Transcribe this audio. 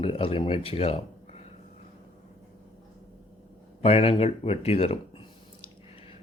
அதை முயற்சிக்கலாம். பயணங்கள் வெற்றி தரும்.